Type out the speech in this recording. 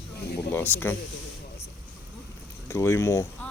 Будь ласка. Клеймо.